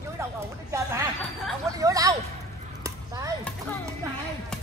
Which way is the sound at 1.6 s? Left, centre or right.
Centre.